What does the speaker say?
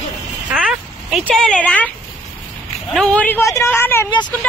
ఇచ్చేది లేదా? నువ్వు ఊరికి పోతున్నావు కానీ ఏం చేసుకుంటావు?